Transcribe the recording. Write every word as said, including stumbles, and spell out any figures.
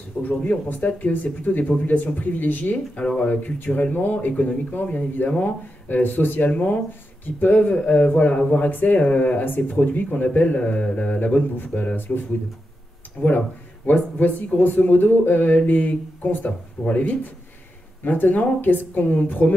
Aujourd'hui, on constate que c'est plutôt des populations privilégiées, alors euh, culturellement, économiquement, bien évidemment, euh, socialement, qui peuvent euh, voilà, avoir accès euh, à ces produits qu'on appelle la, la, la bonne bouffe, quoi, la slow food. Voilà. Voici grosso modo euh, les constats, pour aller vite. Maintenant, qu'est-ce qu'on promeut?